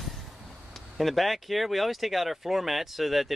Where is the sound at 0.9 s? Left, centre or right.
Centre.